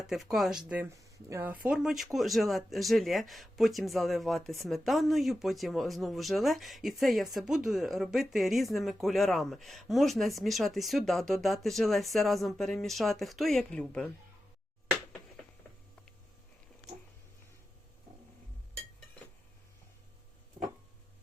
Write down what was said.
В кожну формочку желе, потім заливати сметаною, потім знову желе. І це я все буду робити різними кольорами. Можна змішати сюди, додати желе, все разом перемішати, хто як любить.